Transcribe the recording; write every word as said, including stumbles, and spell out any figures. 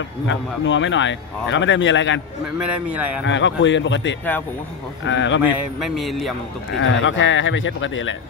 นวมครับ นัวไม่หน่อย อ๋อ แต่ก็ไม่ได้มีอะไรกัน ไม่ไม่ได้มีอะไรกัน อ่าก็คุยกันปกติ ใช่ครับผมก็ อ่าก็มี ไม่ไม่มีเหลี่ยมตุกติกอะไร อ่าก็แค่ให้ไปเช็ดปกติแหละ